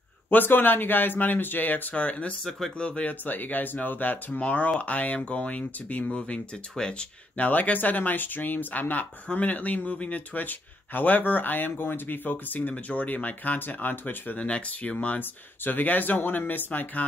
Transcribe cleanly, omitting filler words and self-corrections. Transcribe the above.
What's going on, you guys? My name is Jay Xcar, and this is a quick little video to let you guys know that tomorrow I am going to be moving to Twitch. Now, like I said in my streams, I'm not permanently moving to Twitch. However, I am going to be focusing the majority of my content on Twitch for the next few months. So if you guys don't want to miss my content,